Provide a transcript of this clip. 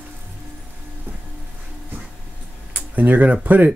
And you're going to put it